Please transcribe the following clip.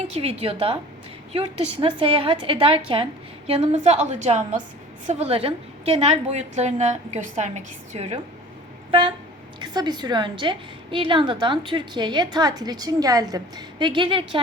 Bugünkü videoda yurt dışına seyahat ederken yanımıza alacağımız sıvıların genel boyutlarını göstermek istiyorum. Ben kısa bir süre önce İrlanda'dan Türkiye'ye tatil için geldim ve gelirken